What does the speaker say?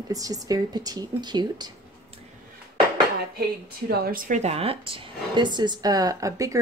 It's just very petite and cute. I paid $2 for that. This is a bigger